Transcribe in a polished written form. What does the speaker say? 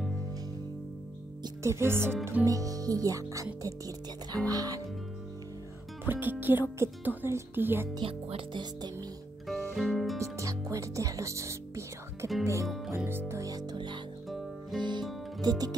Y te beso tu mejilla antes de irte a trabajar, porque quiero que todo el día te acuerdes de mí y te acuerdes los suspiros que pego cuando estoy a tu lado. Desde que